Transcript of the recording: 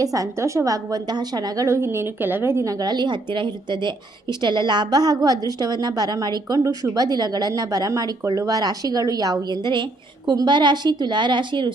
ಸಂತೋಷವಾಗುವಂತಹ ಕ್ಷಣಗಳು ಇನ್ನೇನು ಕೆಲವೇ ದಿನಗಳಲ್ಲಿ ಹತ್ತಿರ ಇರುತ್ತದೆ. ಇಷ್ಟೆಲ್ಲ ಲಾಭ ಹಾಗೂ ಅದೃಷ್ಟವನ್ನು ಬರಮಾಡಿಕೊಂಡು ಶುಭ ದಿನಗಳನ್ನು ಬರಮಾಡಿಕೊಳ್ಳುವ ರಾಶಿಗಳು ಯಾವುವು ಎಂದರೆ ಕುಂಭರಾಶಿ, ತುಲಾರಾಶಿ.